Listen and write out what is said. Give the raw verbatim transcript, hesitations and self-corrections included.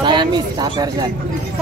Siamese, tsaka Persian.